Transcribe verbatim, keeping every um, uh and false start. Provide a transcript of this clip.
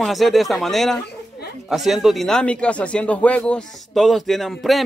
A hacer de esta manera, haciendo dinámicas, haciendo juegos, todos tienen premios.